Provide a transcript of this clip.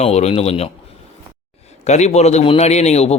வரும். இன்னும் கொஞ்சம் கறி போடுறதுக்கு முன்னாடியே நீங்கள் உப்பு.